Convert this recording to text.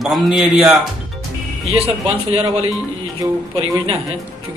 Bamni area. ये sir बांसुजारा वाली जो परियोजना है, चूँकि।